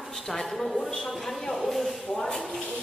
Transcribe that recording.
Stein, immer ohne Champagner, ohne Freund.